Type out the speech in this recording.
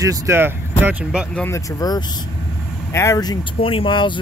Just touching buttons on the Traverse, averaging 20 miles.